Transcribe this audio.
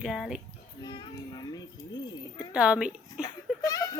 గాలి. టామీ.